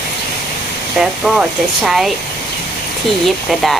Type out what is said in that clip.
แล้วก็จะใช้ ที่เย็บกระดาษ